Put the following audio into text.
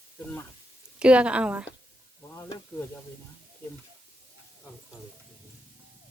จนหมัก เกลือก็เอาอ่ะ บ่เอาแล้วเกลือจะเอาไปนะเค็ม เอา